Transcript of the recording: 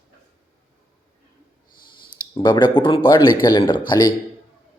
बाबड्या, कुठून पाडले कॅलेंडर खाली?